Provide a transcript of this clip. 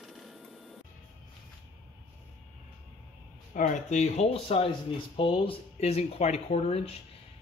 All right, the hole size in these poles isn't quite a quarter inch.